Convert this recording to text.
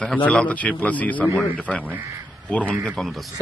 فی الحال تاں 6 پلس ہی سانوں آئیڈینٹیفائی ہوئے، ہور ہون گے تہانوں دس۔